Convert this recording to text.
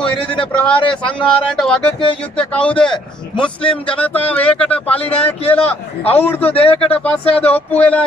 ඉරිදින ප්‍රහාරයේ සංහාරයට වගකිව යුත්තේ කවුද? මුස්ලිම් ජනතාව ඒකට පලි නෑ කියලා අවුරුදු 2කට පස්සේ අද ඔප්පු වෙලා.